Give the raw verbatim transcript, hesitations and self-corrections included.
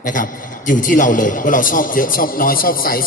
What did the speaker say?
นะครับ อยู่ที่เราเลยว่าเราชอบเยอะชอบน้อยชอบใส